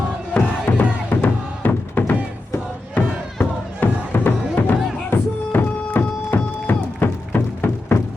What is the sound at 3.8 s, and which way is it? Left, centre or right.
Music, left.